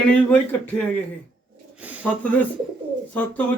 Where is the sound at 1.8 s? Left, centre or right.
Centre.